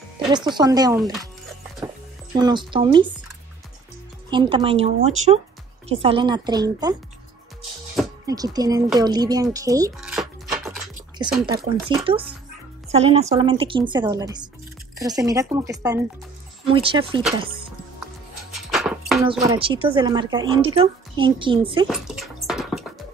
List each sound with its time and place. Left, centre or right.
0.3 s a woman's voice: centre
2.3 s a woman's voice: centre
4.3 s a woman's voice: centre
8.3 s a woman's voice: centre
9.9 s music: centre
11.4 s a woman's voice: centre
18.5 s dog: centre
19.3 s a woman's voice: centre
21.8 s dog: centre